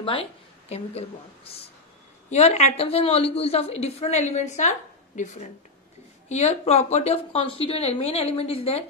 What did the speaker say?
By chemical bonds. Here atoms and molecules of different elements are different. Here property of constituent main element is there.